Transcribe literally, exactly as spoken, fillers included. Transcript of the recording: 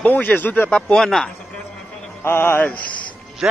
Bom Jesus da Itabapoana, às